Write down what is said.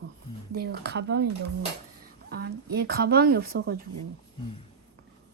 내가 가방이 너무 안, 얘 가방이 없어가지고.